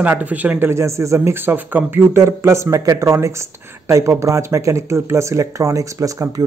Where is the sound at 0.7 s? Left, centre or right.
Right.